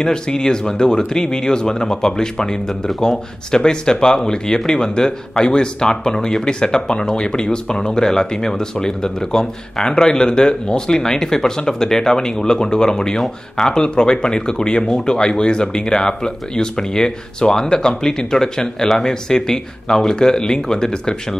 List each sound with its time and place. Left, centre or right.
0.0 s speech: centre